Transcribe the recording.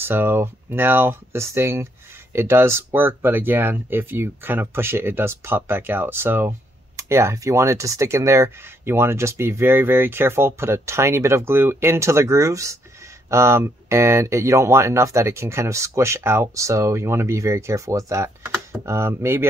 So now this thing, it does work, but again, if you kind of push it, it does pop back out. So yeah, if you want it to stick in there, you want to just be very, very careful. Put a tiny bit of glue into the grooves, and you don't want enough that it can kind of squish out. So you want to be very careful with that. Maybe